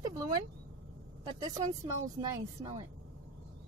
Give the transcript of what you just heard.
The blue one, but this one smells nice. Smell it.